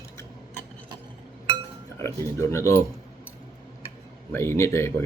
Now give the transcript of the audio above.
Sarap tinidor na to. Mainit eh. Pag